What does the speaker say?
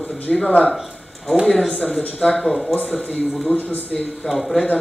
Potvrđivala, a uvjeren sam da će tako ostati i u budućnosti kao predan.